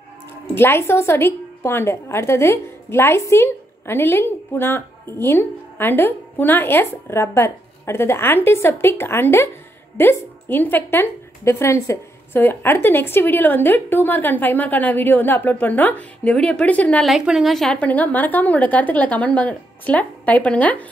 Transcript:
கிளைசோசடிக் bond. அடுத்தது glycine aniline Buna in and Buna S rubber. அடுத்தது antiseptic and disinfectant difference. So அடுத்து next வீடியோவில் வந்து 2 மார்க் அண்ட் 5 மார்க்கான வீடியோ வந்து அப்லோட் பண்ணுறோம். இந்த வீடியோ பிடிச்சிருந்தா லைக் பண்ணுங்கள், ஷேர் பண்ணுங்கள், மறக்காமல் உங்களோட கருத்துக்களை கமெண்ட் பாக்ஸில் டைப் பண்ணுங்கள்.